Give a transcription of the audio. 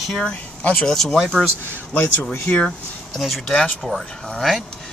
Here, I'm sorry, that's the wipers, lights over here, and there's your dashboard, all right?